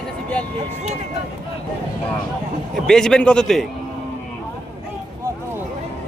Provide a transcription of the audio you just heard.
বেচবেন কততে?